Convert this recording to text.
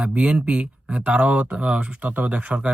BNP তারাও তত্ত্বাবধায়ক সরকার।